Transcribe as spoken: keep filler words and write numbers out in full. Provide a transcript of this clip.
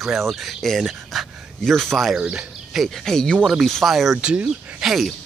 Ground, and you're fired. Hey, hey, you wanna be fired too? Hey.